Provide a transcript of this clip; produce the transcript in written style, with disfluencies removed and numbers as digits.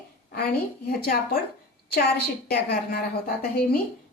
आणि ह्याच्या आपण 4 शिट्ट्या करणार आहोत. आता हे मी